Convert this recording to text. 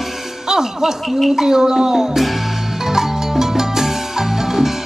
啊，我想到咯。